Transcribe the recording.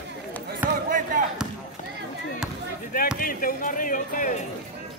Eso, cuenta. 16-15, uno arriba ustedes.